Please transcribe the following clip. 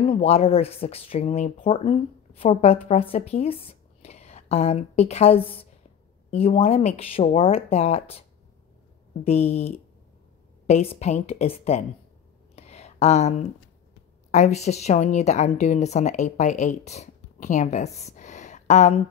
Water is extremely important for both recipes because you want to make sure that the base paint is thin. I was just showing you that I'm doing this on an 8x8 canvas.